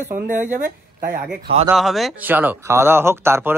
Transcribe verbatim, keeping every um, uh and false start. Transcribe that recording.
সন্ধে হয়ে যাবে, তাই আগে খাওয়া দাওয়া হবে। চলো খাওয়া দাওয়া হোক, তারপরে।